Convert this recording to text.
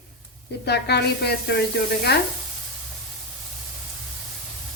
ഈ തക്കാളി പേസ്റ്റ് ഒഴിച്ചു കൊടുക്കുക.